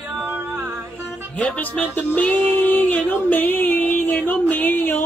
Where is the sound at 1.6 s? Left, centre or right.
Left.